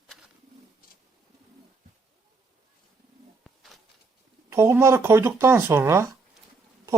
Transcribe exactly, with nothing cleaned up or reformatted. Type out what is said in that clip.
Tohumları koyduktan sonra.